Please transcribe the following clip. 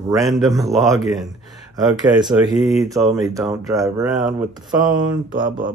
Random login. Okay, so he told me don't drive around with the phone, blah, blah,